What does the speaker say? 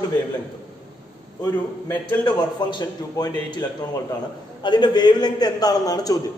Wave length. ഒരു മെറ്റലിന്റെ work function 2.8 electron volt ആണ്. അതിന്റെ വേവ് ലെങ്ത് എന്താണെന്നാണ് ചോദ്യം.